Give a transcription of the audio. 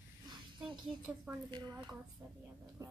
I think he's just going to be Lego for the other.